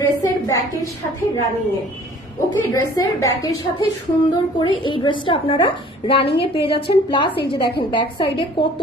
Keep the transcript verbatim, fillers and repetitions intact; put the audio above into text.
ড্রেসের ব্যাকের সাথে রানিং এ। ওকে, ড্রেসের ব্যাকের সাথে সুন্দর করে এই ড্রেসটা আপনারা রানিং এ পেয়ে যাচ্ছেন। প্লাস এই যে দেখেন ব্যাক সাইডে কত।